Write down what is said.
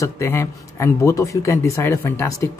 सकते हैं and both of you can decide a fantastic.